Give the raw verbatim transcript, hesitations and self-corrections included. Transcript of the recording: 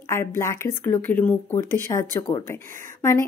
আর ব্ল্যাকহেডসগুলোকে remove করতে সাহায্য করবে। মানে।